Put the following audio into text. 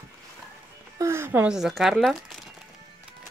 Vamos a sacarla.